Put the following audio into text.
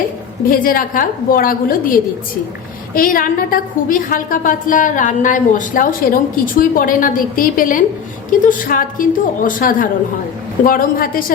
ভেজে রাখা বড়াগুলো দিয়ে দিচ্ছি। এই রান্নাটা খুবই হালকা পাতলা, রান্নায় মশলাও সেরম কিছুই পড়ে না, দেখতেই পেলেন, কিন্তু স্বাদ কিন্তু অসাধারণ হয়। গরম ভাতের সাথে।